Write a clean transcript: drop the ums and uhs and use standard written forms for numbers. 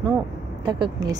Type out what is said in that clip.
Но так как мне